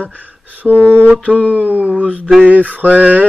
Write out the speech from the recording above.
sont tous des frères.